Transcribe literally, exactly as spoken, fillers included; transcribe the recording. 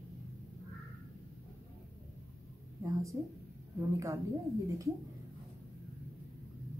यहाँ से यूँ निकाल लिया, ये देखिए।